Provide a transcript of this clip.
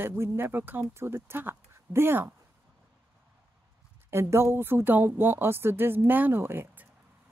That we never come to the top. Them. And those who don't want us to dismantle it.